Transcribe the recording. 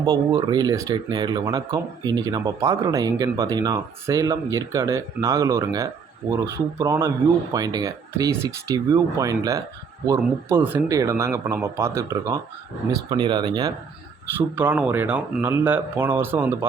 நம்ம ஊர் real estate நேயர்கள் வணக்கம். இன்றைக்கி நம்ம பார்க்குற இடம் எங்கேன்னு பார்த்தீங்கன்னா சேலம் ஏற்காடு நாகலூருங்க. ஒரு சூப்பரான வியூ பாயிண்ட்டுங்க. 360 வியூ பாயிண்டில் ஒரு 30 சென்ட் இடம் தாங்க இப்போ நம்ம பார்த்துட்ருக்கோம். மிஸ் பண்ணிடாதீங்க. சூப்பரான ஒரு இடம். நல்ல போன வருஷம் வந்து.